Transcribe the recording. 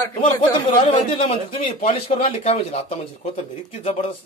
तुम्हाला कोथंबीर आले म्हणतील ना, म्हणजे तुम्ही पॉलिश करून आले काय म्हणजे आता, म्हणजे कोथंबीर इतकी जबरदस्त.